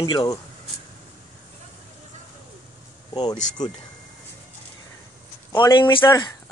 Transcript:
Below. Wow, this is good. Morning, mister.